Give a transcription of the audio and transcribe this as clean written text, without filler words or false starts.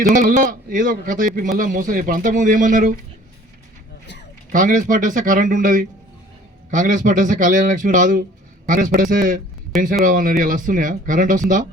దొంగ మళ్ళా ఏదో ఒక కథ చెప్పి మళ్ళీ మోసం చెప్పి. అంతకుముందు ఏమన్నారు? కాంగ్రెస్ పార్టీ వస్తే కరెంట్ ఉండదు, కాంగ్రెస్ పార్టీ వస్తే కళ్యాణ లక్ష్మి రాదు, కాంగ్రెస్ పార్టీ వస్తే పెన్షన్ రావన్నారు. ఇలా వస్తున్నాయా? కరెంట్ వస్తుందా?